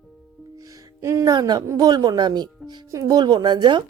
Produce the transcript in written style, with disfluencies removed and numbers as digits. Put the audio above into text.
না না, বলবো না, আমি বলবো না, যাও।